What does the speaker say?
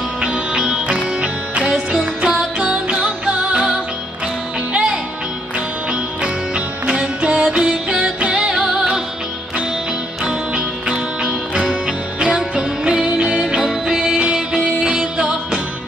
Per scontato non do, niente di che te ho, neanche un minimo brivido.